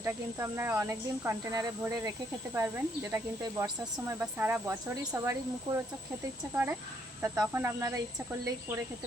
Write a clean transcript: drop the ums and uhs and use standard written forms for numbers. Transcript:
এটা কিন্তু আপনারা অনেকদিন কন্টেনারে ভরে রেখে খেতে পারবেন, যেটা কিন্তু এই বর্ষার সময় বা সারা বছরই সবারই মুখরোচক খেতে ইচ্ছা করে, তা তখন আপনারা ইচ্ছা করলেই করে খেতে।